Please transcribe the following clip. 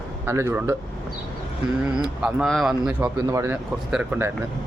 നല്ല ചൂടുണ്ട്. അന്ന് വന്ന് ഷോപ്പിൽ നിന്ന് പറഞ്ഞ് കുറച്ച് തിരക്കുണ്ടായിരുന്നു.